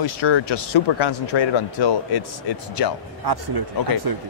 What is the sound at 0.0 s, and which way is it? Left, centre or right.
Speech, left.